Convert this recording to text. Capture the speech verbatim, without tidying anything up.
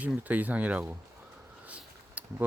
미터 이상이라고. 뭐.